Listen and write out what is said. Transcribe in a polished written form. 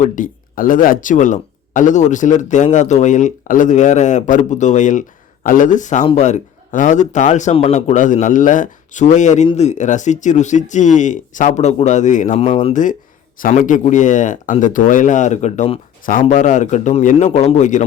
வட்டி அல்லது அச்சு வெல்லம் அல்லது ஒரு சிலர் தேங்காய் துவையல் அல்லது வேறு பருப்பு துவையல் அல்லது சாம்பார். அதாவது தால்சம் பண்ணக்கூடாது, நல்ல சுவையறிந்து ரசித்து ருசித்து சாப்பிடக்கூடாது. நம்ம வந்து சமைக்கக்கூடிய அந்த துவையலாக இருக்கட்டும், சாம்பாராக இருக்கட்டும், என்ன குழம்பு வைக்கிறோம்.